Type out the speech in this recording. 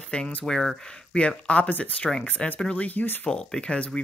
Things where we have opposite strengths, and it's been really useful because